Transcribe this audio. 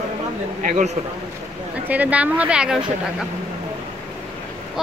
1100 টাকা। আচ্ছা, এটার দাম হবে 1100 টাকা।